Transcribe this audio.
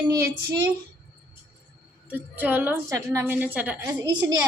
নিয়েছি। তো চলো চাটা নামিয়ে নিয়ে চাটা ইসে নিয়ে।